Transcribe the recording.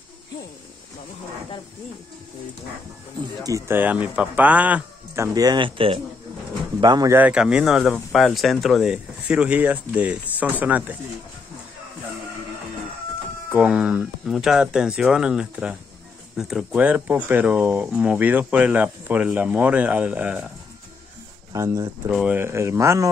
Vamos a matar frío. Aquí está ya mi papá. También vamos ya de camino, ¿verdad, papá? Al centro de cirugías de Sonsonate. Sí, ya nos dirigimos. Con mucha atención en nuestro cuerpo, pero movidos por el amor a nuestro hermano.